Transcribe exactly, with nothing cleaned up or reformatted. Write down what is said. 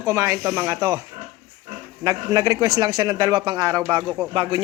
Kumain to mga to. Nag, nag-request lang siya ng dalawa pang araw bago ko bago niya.